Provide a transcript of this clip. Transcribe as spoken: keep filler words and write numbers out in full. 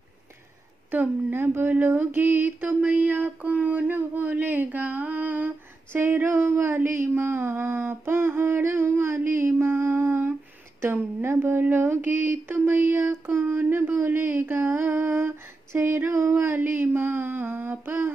तुम न बोलोगी तो मैया कौन बोलेगा, शेरों वाली माँ पहाड़ों वाली माँ। तुम न बोलोगी तो मैया कौन बोलेगा, शेरों वाली माँ पहाड़।